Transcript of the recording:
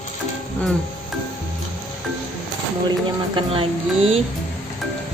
Mulinya makan lagi.